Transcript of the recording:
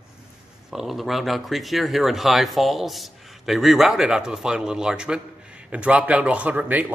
Following the Rondout Creek here in High Falls. They rerouted after the final enlargement and dropped down to 108